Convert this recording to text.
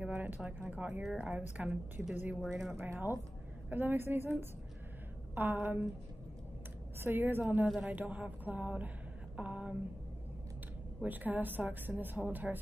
About it until I kind of got here. I was kind of too busy worried about my health, if that makes any sense. So you guys all know that I don't have cloud, which kind of sucks in this whole entire